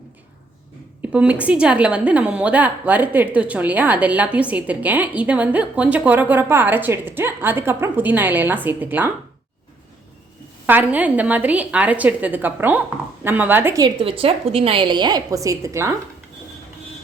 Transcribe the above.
இப்போ மிக்சி ஜாரில் வந்து நம்ம மொதல் வறுத்து எடுத்து வச்சோம் இல்லையா, அது எல்லாத்தையும் சேர்த்துருக்கேன். இதை வந்து கொஞ்சம் கொர கொரப்பாக அரைச்சி எடுத்துகிட்டு அதுக்கப்புறம் புதினா இலையெல்லாம் சேர்த்துக்கலாம். பாருங்கள், இந்த மாதிரி அரைச்சி எடுத்ததுக்கப்புறம் நம்ம வதக்கி எடுத்து வச்ச புதினா இலையை இப்போ சேர்த்துக்கலாம்.